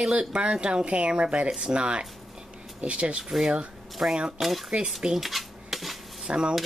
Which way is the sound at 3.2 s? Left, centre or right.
Centre.